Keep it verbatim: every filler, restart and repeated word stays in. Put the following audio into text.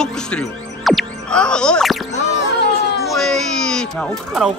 ロックしてるよ。あ、おいおい。いや、奥から奥。